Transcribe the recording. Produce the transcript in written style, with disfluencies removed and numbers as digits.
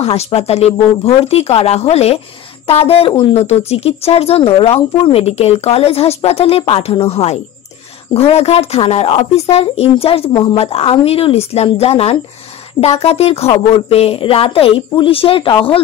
হাসপাতালে ভর্তি করা হলে তাদের উন্নত চিকিৎসার জন্য রংপুর মেডিকেল কলেজ হাসপাতালে পাঠানো হয়। ঘোড়াঘাট থানার officer in charge Mohammad Amirul Islam জানান, ডাকাতির খবর পেয়ে রাতেই পুলিশের টহল।